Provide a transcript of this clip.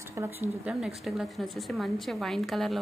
Next collection చూద్దాం. Next collection వచ్చేసి మంచి వైన్ కలర్లో.